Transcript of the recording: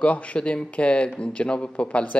آگاه شدیم که جناب پوپلزی.